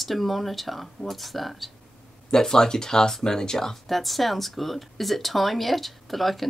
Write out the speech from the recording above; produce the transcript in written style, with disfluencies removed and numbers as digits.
Monitor, what's that? That's like your task manager. That sounds good. Is it time yet that I can